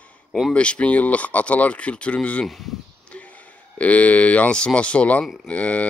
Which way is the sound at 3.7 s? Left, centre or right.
Left.